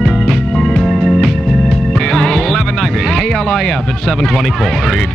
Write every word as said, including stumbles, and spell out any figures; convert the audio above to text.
eleven ninety. K L I F at seven twenty-four.